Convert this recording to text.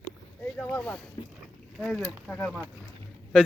এই যে আমার মাছ। এই যে কাকার মাছ।